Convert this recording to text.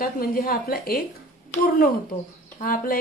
म्हणजे हा आपला एक पूर्ण होतो. हा आपला.